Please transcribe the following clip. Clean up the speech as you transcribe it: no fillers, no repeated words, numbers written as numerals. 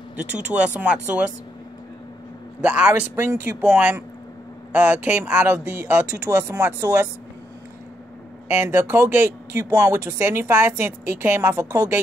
The 212 Smart Source. The Irish Spring coupon came out of the 212 Smart Source. And the Colgate coupon, which was 75 cents, it came off of Colgate.